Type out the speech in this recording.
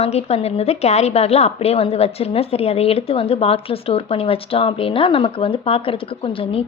வாங்கிட்டு வந்திருந்தது கேரி பேக்கில் அப்படியே வந்து வச்சுருந்தேன். சரி, அதை எடுத்து வந்து பாக்ஸில் ஸ்டோர் பண்ணி வச்சிட்டோம் அப்படின்னா நமக்கு வந்து பார்க்குறதுக்கு கொஞ்சம் நீட்.